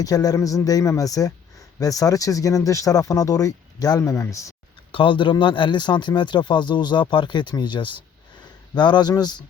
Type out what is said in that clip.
Tekerlerimizin değmemesi ve sarı çizginin dış tarafına doğru gelmememiz. Kaldırımdan 50 cm fazla uzağa park etmeyeceğiz. Ve aracımız